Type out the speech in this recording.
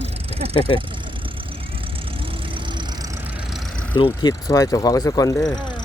ลูกทิศซอยเจ้าของซะก่อนเด้อ